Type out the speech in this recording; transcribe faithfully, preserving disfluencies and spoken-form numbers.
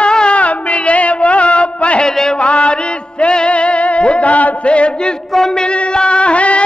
मिले वो पहले वारिस से। खुदा से जिसको मिलना है।